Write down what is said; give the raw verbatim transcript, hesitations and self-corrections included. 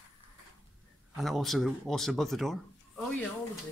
And also, also above the door? Oh yeah, all of this.